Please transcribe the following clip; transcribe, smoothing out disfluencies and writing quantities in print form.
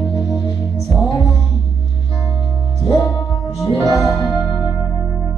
Ton air de joie.